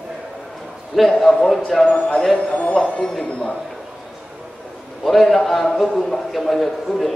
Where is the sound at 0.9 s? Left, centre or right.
Centre.